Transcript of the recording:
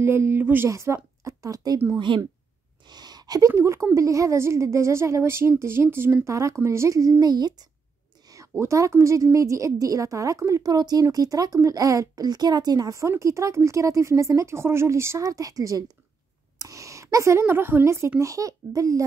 الوجه، سواء الترطيب مهم. حبيت نقول لكم باللي هذا جلد الدجاجة على واش ينتج؟ ينتج من تراكم الجلد الميت، وتراكم الجلد الميت يؤدي إلى تراكم البروتين، وكي يتراكم الكيراتين عفوا، وكي يتراكم الكيراتين في المسامات يخرجوا لي الشعر تحت الجلد. مثلا نروحوا للناس اللي تنحي.